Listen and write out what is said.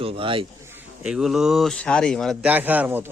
তো ভাই এগুলো শাড়ি মানে দেখার মতো।